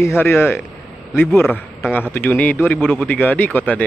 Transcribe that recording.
Hari libur tanggal 1 Juni 2023 di Kota.